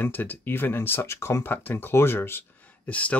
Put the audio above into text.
Even in such compact enclosures is still.